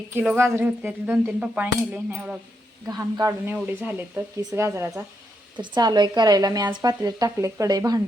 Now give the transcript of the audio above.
1 kilo गाजरे होते, त्यातले 2-3 पप्पाने नेले नाही. एवढं घाण काढून एवढे झाले तर किस गाजराचा. तर चालू आहे करायला. मी आज पातेल्यात टाकले कढई भांड.